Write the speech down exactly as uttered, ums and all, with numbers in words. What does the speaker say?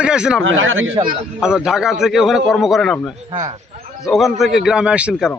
থেকে আসছেন আপনি? আচ্ছা, ঢাকা থেকে ওখানে কর্ম করেন আপনি? হ্যাঁ। আচ্ছা, ওখান থেকে গ্রামে আসছেন কেন?